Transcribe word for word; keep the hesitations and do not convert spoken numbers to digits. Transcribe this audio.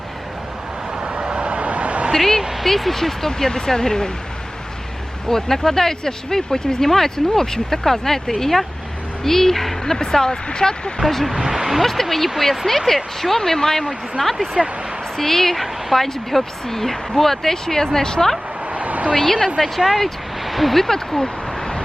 три тисячі сто п'ятдесят гривень. От, накладаються шви, потім знімаються. Ну, в общем, така, знаєте, і я їй написала спочатку, кажу: можете мені пояснити, що ми маємо дізнатися з цієї панч-біопсії? Бо те, що я знайшла, то її назначають у випадку